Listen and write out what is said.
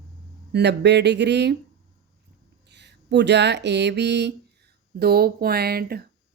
90 degree, بھجا AB 2۔